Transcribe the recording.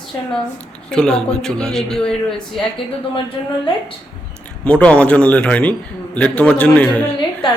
আসছে না। সেই চলে আসবে, চলে কখন থেকে আসবে। রেডি হয়ে রয়েছি। একে তো তোমার জন্য লেট। মোটেও আমার জন্য লেট হয়নি, লেট তোমার জন্যই হয়েছে। লেট।